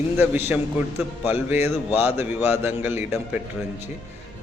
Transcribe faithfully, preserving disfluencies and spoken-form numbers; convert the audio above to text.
இந்த விஷயம் குறித்து பல்வேறு வாத விவாதங்கள் இடம்பெற்றிருந்துச்சு.